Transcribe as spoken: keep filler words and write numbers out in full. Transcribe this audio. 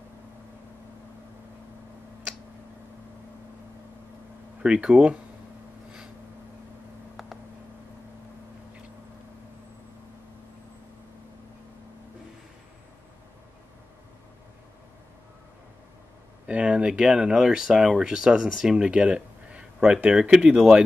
Pretty cool. And again, another sign where it just doesn't seem to get it right there. It could be the light.